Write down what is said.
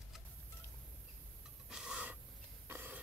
(no speech)